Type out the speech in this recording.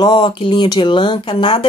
Lock, linha de helanca, nada